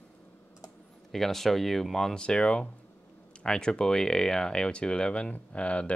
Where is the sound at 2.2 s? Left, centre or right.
Centre.